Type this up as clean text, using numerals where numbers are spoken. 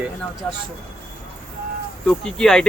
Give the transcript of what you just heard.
নাও 400। তো কি কি আইটেম?